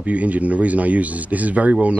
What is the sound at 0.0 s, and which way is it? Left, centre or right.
Speech, right.